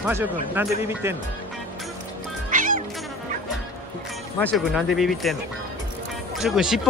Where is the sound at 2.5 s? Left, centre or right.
Right.